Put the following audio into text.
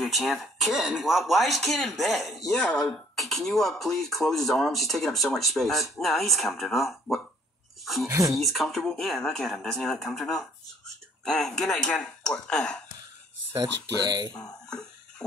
Champ. Ken? Why is Ken in bed? Yeah, can you please close his arms? He's taking up so much space. No, he's comfortable. What? He's comfortable? Yeah, look at him. Doesn't he look comfortable? Good night, Ken. What? Such gay.